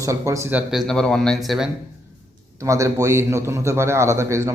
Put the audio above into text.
Solve করেছি, যার page number 197। তোমাদের বই নতুন হতে পারে, আলাদা পেজ।